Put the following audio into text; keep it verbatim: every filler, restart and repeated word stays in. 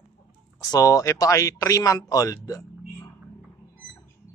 So, ito ay three month old.